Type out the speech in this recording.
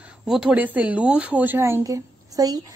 वो थोड़े से लूज हो जाएंगे, सही।